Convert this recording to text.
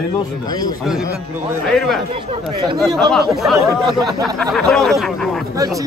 Hayırlı olsun. Hayır be. Tamam.